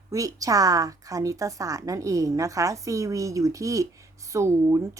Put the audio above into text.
วิชาคณิตศาสตร์นั่นเองนะคะ CV อยู่ที่